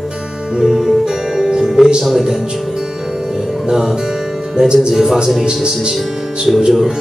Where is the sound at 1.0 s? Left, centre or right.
Centre.